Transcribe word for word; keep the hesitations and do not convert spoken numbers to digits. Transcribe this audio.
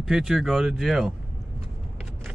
Picture, go to jail.